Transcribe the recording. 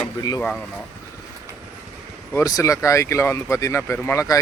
Bill வாங்கினோம். ஒரு சில காய்க்கில் வந்து பார்த்திங்கன்னா பெரும்பாலும் காய்.